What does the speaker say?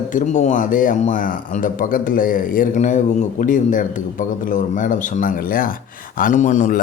திரும்பவும் அதே அம்மா அந்த பக்கத்தில் ஏற்கனவே இவங்க குடியிருந்த இடத்துக்கு பக்கத்தில் ஒரு மேடம் சொன்னாங்க இல்லையா, அனுமனுள்ள.